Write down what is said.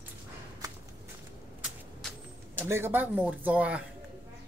Em lên các bác một giò.